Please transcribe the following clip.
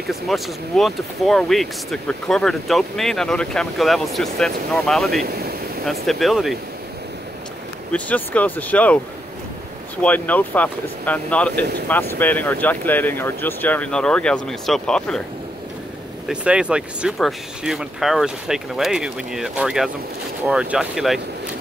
As much as 1 to 4 weeks to recover the dopamine and other chemical levels to a sense of normality and stability. Which just goes to show that's why NoFap is, and not masturbating or ejaculating or just generally not orgasming is so popular. They say it's like superhuman powers are taken away when you orgasm or ejaculate.